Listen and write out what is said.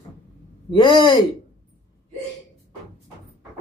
ಏಯ್.